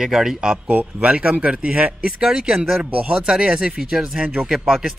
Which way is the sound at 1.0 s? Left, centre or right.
Right.